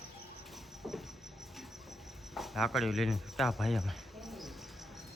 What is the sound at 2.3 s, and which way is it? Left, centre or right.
Speech, centre.